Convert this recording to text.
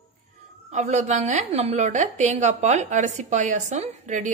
அவ்வளோதாங்க, நம்மளோட தேங்காய் பால் அரிசி பாயாசம் ரெடி.